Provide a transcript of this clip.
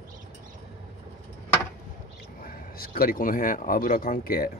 しっかりこの辺油関係。